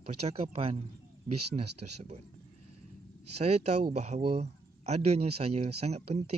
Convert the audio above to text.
Percakapan bisnes tersebut. Saya tahu bahawa adanya saya sangat penting.